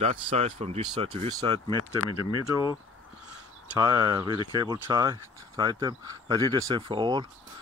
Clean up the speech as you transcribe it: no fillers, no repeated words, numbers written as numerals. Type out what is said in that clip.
That side, from this side to this side, met them in the middle, tie with a cable tie, tied them. I did the same for all.